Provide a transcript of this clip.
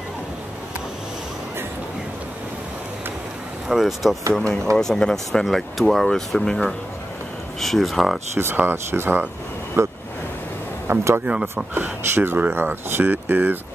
I better stop filming, or else I'm gonna spend like 2 hours filming her. She's hot, she's hot, she's hot. Look, I'm talking on the phone. She's really hot. She is.